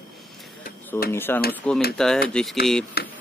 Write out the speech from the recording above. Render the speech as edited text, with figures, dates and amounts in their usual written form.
सो निशान उसको मिलता है जिसकी।